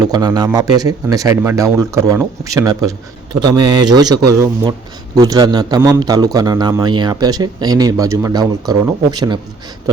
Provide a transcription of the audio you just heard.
તાલુકાના નામ આપે છે અને સાઈડમાં ડાઉનલોડ કરવાનો ઓપ્શન આપ્યો છે. તો તમે જોઈ શકો છો, ગુજરાતના તમામ તાલુકાના નામ અહીંયા આપ્યા છે, એની બાજુમાં ડાઉનલોડ કરવાનો ઓપ્શન આપ્યો છે. તો